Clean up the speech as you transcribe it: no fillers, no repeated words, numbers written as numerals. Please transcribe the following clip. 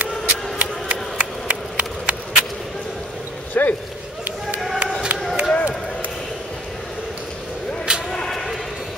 Sì.